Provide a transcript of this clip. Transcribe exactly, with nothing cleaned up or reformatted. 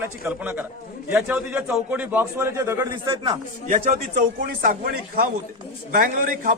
कल्पना करा. याच्यावरती जे चौकोनी बॉक्सवाले जे दगड दिसत आहेत ना, याच्यावरती चौकोनी सागवणी खांब होते. बँगलोरी खाप.